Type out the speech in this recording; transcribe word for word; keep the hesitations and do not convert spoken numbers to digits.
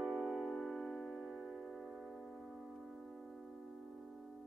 (no speech)